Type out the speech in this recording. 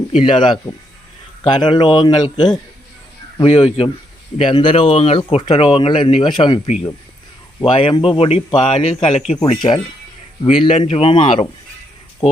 ഇല്ലാതാക്കും. കരൾ രോഗങ്ങൾക്ക് ഉപയോഗിക്കും. ദന്തരോഗങ്ങൾ, കുഷ്ഠരോഗങ്ങൾ എന്നിവ ശമിപ്പിക്കും. വയമ്പ് പൊടി പാലിൽ കലക്കി കുടിച്ചാൽ വില്ലൻ ചുമ മാറും.